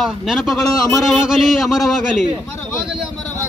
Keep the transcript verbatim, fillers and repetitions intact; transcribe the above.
ನೆನಪುಗಳು ಅಮರವಾಗಲಿ, ಅಮರವಾಗಲಿ. ಅಮರವಾಗಲಿ, ಅಮರವಾಗಲಿ.